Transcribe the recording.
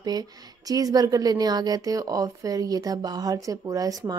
पे cheese burger लेने आ गए थे और फिर ये था बाहर से पूरा स्मार्ट।